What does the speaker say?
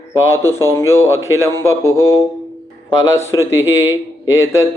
పాతు సౌమ్యో అఖిలం వపుః. ఫలశ్రుతిః ఏతద్.